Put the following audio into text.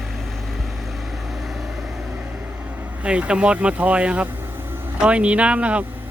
ให้เจ้ามอดมาทอยนะครับ ทอยหนีน้ำนะครับ